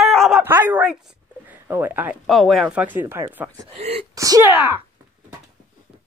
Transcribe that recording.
I'm a pirate! Oh wait, I'm Foxy the Pirate Fox. Yeah!